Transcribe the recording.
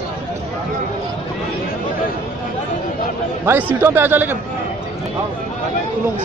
भाई सीटों पे आ जाओ, लेकिन।